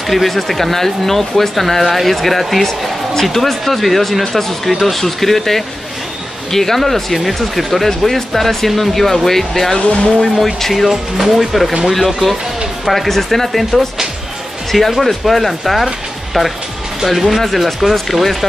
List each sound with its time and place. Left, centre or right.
0.0 s speech: centre
14.9 s speech: centre